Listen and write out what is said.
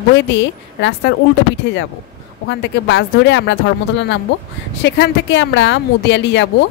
বয়ে দিয়ে রাস্তার উল্টো পিঠে যাব। ওখান থেকে বাস ধরে আমরা ধর্মতলা নামবো, সেখান থেকে আমরা মুদিয়ালি যাব।